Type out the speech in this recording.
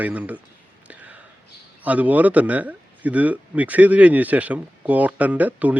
പറയുന്നുണ്ട്. അതുപോലെ തന്നെ ഇത് മിക്സ് ചെയ്ത് കഴിഞ്ഞ ശേഷം കോട്ടന്റെ തുണി.